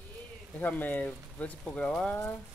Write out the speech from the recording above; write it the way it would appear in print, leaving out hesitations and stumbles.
Déjame ver si puedo grabar.